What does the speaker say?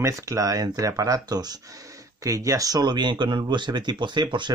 Mezcla entre aparatos que ya solo vienen con el USB tipo C por ser